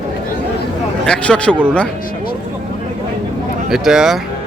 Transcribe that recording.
100 100 গরু না এটা?